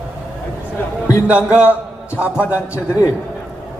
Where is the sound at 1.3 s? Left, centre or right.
Centre.